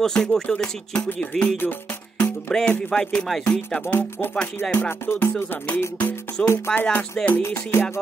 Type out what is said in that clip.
Você gostou desse tipo de vídeo, breve vai ter mais vídeo, tá bom? Compartilha aí pra todos os seus amigos. Sou o Palhaço Delícia e agora.